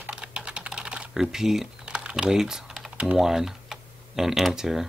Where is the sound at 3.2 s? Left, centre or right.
Centre.